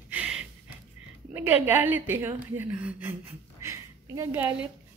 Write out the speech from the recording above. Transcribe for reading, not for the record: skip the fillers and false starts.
Nagagalit eh, oh. Yan, oh. Nagagalit.